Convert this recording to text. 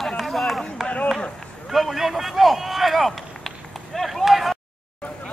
Come on, you're on the floor. Shut up.